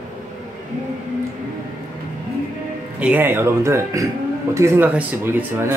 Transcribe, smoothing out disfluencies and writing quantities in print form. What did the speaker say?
이게 여러분들 어떻게 생각하실지 모르겠지만은.